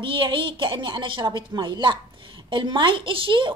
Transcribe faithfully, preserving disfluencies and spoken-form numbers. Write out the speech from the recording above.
طبيعي كأني أنا شربت مي، لا، المي إشي.